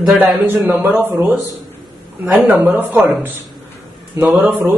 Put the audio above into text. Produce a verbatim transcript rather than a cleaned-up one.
The dimension, number of rows and number of columns. Number of rows.